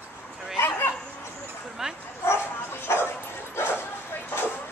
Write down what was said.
Ready? Put them on.